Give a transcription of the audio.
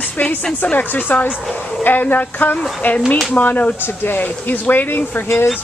Space and some exercise, and come and meet Mono today. He's waiting for his